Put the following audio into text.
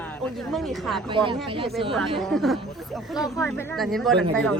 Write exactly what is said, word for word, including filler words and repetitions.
โอ้ยยิงเมื่อนี่ขาดของแค่พี่ไปหมด รอคอยไม่ นั่นเห็นบ่นั่นไปเรา